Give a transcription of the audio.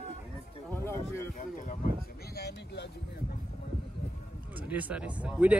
So this are the We.